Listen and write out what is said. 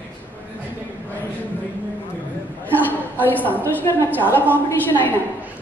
అయ్యో సంతోష్ గారు నాకు చాలా కాంపిటీషన్ ఆయన.